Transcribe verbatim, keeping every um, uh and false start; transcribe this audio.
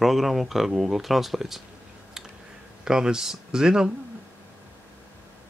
Programmu kā Google Translate. Kā mēs zinām,